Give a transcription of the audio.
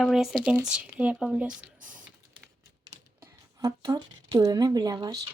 Buraya istediğiniz şeyleri yapabiliyorsunuz. Hatta dövme bile var.